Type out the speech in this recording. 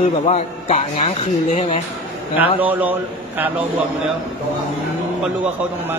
คือแบบว่ากะง้างคืนเลยใช่ไหม กะรอบวกอยู่แล้ว ก็รู้ว่าเขาต้องมา